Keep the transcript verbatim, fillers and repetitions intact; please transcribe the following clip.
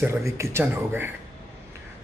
रवि किशन हो गए हैं।